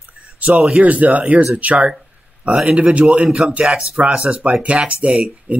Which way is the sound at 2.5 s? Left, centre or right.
Centre.